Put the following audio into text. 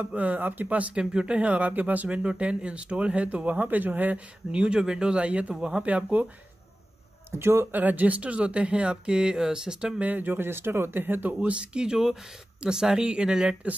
आपके पास कंप्यूटर है और आपके पास विंडो 10 इंस्टॉल है तो वहाँ पे जो है न्यू जो विंडोज़ आई है तो वहाँ पे आपको जो रजिस्टर्स होते हैं आपके सिस्टम में, जो रजिस्टर होते हैं तो उसकी जो सारी